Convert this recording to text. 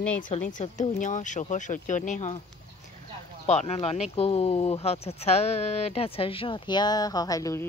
Nej txhua leej txhua tug nyob saum huab saum cua nej ho pom no los nej kuj ho txhawb txhawb dag txhawb zog thiab ho hais lus.